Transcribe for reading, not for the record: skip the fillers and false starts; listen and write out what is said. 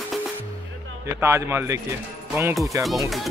ये ताजमहल देखिए, बहुत ऊंचा है, बहुत ऊंचा।